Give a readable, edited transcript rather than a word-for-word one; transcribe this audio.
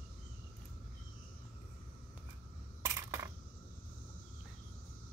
(no speech)